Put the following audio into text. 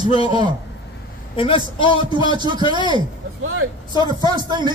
Israel are. And that's all throughout your Quran. That's right. So the first thing the